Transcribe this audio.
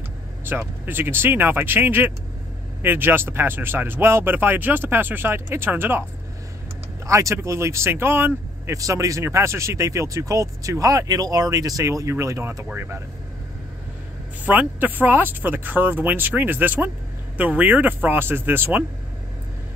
So as you can see, now if I change it, it adjusts the passenger side as well. But if I adjust the passenger side, it turns it off. I typically leave sync on. If somebody's in your passenger seat, they feel too cold, too hot, it'll already disable it. You really don't have to worry about it. Front defrost for the curved windscreen is this one. The rear defrost is this one.